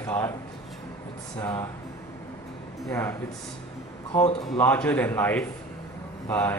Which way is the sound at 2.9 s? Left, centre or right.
Centre.